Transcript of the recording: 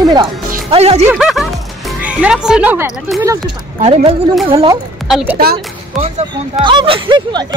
मेरा। अरे जी मेरा फोन पहले तुम ही लोग छुपा। अरे मैं बोलूंगा घर लाओ। अलगा कौन सा फोन था?